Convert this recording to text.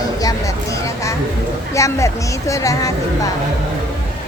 ยำแบบนี้นะคะ ยำแบบนี้ถ้วยละ50 บาท